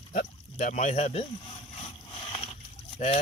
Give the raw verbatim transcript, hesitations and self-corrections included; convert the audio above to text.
Yep, that might have been. That.